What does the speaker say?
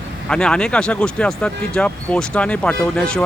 आणि अनेक अशा गोष्टी असतात की ज्या पोस्टाने पाठवण्याशिवाय.